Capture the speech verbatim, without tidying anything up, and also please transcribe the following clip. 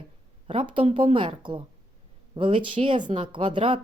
раптом померкло. Величезна квадратна.